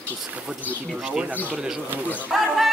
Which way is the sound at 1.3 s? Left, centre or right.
Left.